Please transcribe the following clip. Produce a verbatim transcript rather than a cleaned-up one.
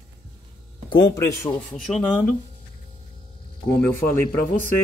Compressor funcionando, como eu falei para você.